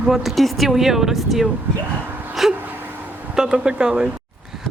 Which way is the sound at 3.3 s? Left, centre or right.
Centre.